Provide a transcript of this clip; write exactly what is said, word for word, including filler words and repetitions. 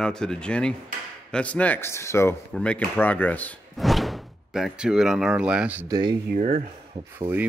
Out to the Jenny. That's next. So we're making progress. Back to it on our last day here. Hopefully.